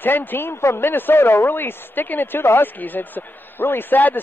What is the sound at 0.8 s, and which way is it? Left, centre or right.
A man's voice, left.